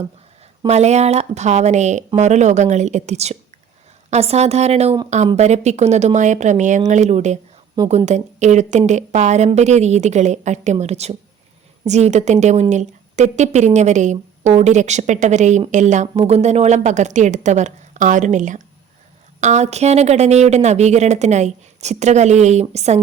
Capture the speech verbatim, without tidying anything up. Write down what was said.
മലയാള ഭാവനയെ മറുലോകങ്ങളിൽ എത്തിച്ചു. അസാധാരണവും അമ്പരപ്പിക്കുന്നതുമായ പ്രമേയങ്ങളിലൂടെ മുകുന്ദൻ എഴുത്തിന്റെ പാരമ്പര്യരീതികളെ അട്ടിമറിച്ചു. ജീവിതത്തിന്റെ മുന്നിൽ തെറ്റിപ്പിരിഞ്ഞവരെയും ഓടി രക്ഷപ്പെട്ടവരെയും എല്ലാം മുകുന്ദനോളം പകർത്തിയെടുത്തവർ ആരുമില്ല. ആഖ്യാനഘടനയുടെ നവീകരണത്തിനായി ചിത്രകലയെയും.